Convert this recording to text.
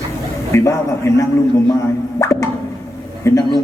พี่บ่าวครับ เห็นหนังลุงผมไหม เห็นหนังลุง